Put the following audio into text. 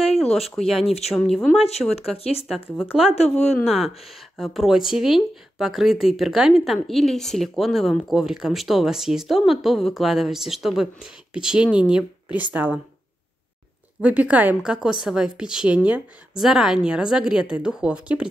Ложку я ни в чем не вымачиваю, как есть, так и выкладываю на противень, покрытый пергаментом или силиконовым ковриком. Что у вас есть дома, то выкладывайте, чтобы печенье не пристало. Выпекаем кокосовое печенье в заранее разогретой духовке при